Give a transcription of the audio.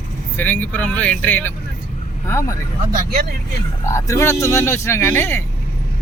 ఫిరంగిపురంలో entry అయినాం. మరి రాత్రి కూడా తొందరనే వచ్చినాం కానీ.